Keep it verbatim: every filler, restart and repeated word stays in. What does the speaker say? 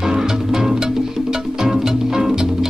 (no speech)